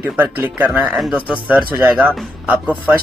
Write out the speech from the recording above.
पर क्लिक करना है एंड दोस्तों सर्च हो जाएगा। आपको फर्स्ट।